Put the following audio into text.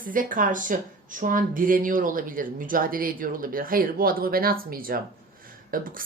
Size karşı şu an direniyor olabilir, mücadele ediyor olabilir. Hayır, bu adımı ben atmayacağım. Bu